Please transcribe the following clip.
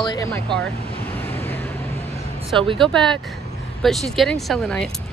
In my car. So we go back, but she's getting selenite.